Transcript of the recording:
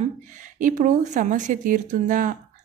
ఇప్పుడు సమస్య తీరుతుందా?